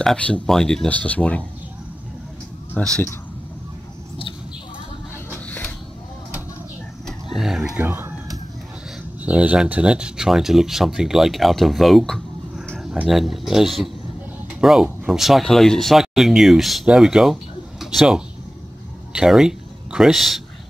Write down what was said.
Absent-mindedness this morning. That's it. There we go. So there's Anthonette trying to look something like out of vogue. And then there's Bro from Cycling News. There we go. So, Kerry, Chris.